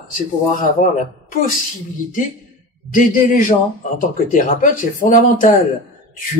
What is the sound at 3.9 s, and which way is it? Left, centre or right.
A man's voice, left.